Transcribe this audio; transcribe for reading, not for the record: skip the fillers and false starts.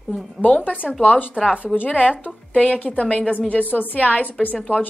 Um bom percentual de tráfego direto. Tem aqui também das mídias sociais, o percentual de